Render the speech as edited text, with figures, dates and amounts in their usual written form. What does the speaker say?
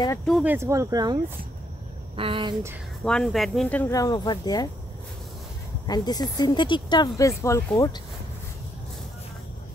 There are two baseball grounds and one badminton ground over there, and this is synthetic turf baseball court.